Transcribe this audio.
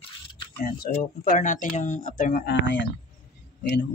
Ayan. So, compare natin yung after, ayan. Ayan.